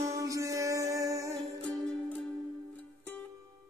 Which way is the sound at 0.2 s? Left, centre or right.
Right.